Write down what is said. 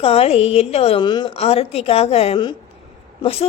காலை எல்லோரும் ஆரத்திக்காக.